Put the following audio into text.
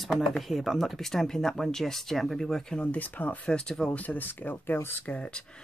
One over here, but I'm not going to be stamping that one just yet. I'm going to be working on this part first of all, so the girl's skirt.